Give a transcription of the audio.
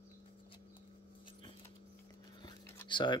So